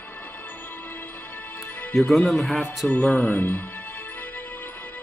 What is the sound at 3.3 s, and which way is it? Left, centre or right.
Speech, left.